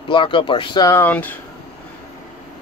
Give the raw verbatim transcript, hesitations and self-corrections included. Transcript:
Block up our sound.